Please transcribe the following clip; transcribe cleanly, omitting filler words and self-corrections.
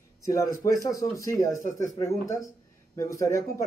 Si las respuestas son sí a estas tres preguntas, me gustaría compartir.